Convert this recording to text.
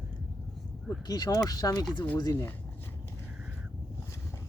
ও কি সমস্যা আমি কিছু বুঝি না।